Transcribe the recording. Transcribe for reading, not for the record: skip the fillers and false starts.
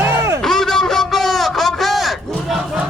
부정선거 검색!